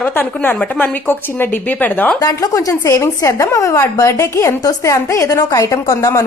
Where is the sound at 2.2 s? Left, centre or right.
Left.